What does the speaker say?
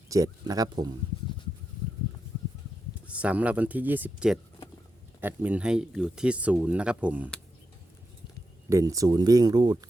27 นะครับผม สำหรับวันที่ 27 แอดมินให้อยู่ที่ 0 นะครับผม เด่น 0 วิ่งรูด